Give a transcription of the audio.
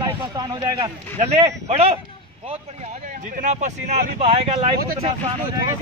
Life आसान हो जाएगा। जल्दी बढ़ो, बहुत बढ़िया, आ जाए। जितना पसीना अभी बहाएगा लाइफ उतना आसान हो जाएगा।